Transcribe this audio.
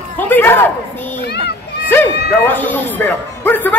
Combinado? Sim. Sim! Eu acho que eu não espero. Por isso.